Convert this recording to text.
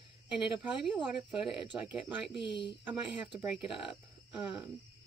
And it'll probably be a lot of footage. Like, it might be, I might have to break it up.